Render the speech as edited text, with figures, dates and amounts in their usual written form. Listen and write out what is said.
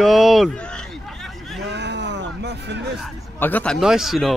Goal! Nah, I got that nice, you know.